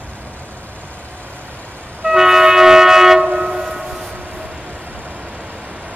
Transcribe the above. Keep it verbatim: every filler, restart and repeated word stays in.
(no speech)